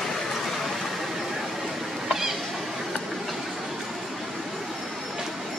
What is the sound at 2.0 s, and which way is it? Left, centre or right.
Cat, centre.